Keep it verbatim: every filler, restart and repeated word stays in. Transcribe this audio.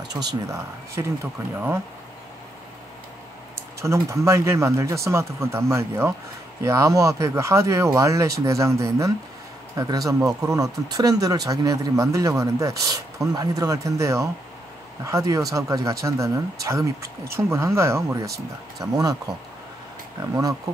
좋습니다. 시린 토큰이요. 전용 단말기를 만들죠. 스마트폰 단말기요. 이 암호화폐 그 하드웨어 월렛이 내장되어 있는, 그래서 뭐 그런 어떤 트렌드를 자기네들이 만들려고 하는데 돈 많이 들어갈 텐데요. 하드웨어 사업까지 같이 한다면 자금이 충분한가요? 모르겠습니다. 자, 모나코. 모나코.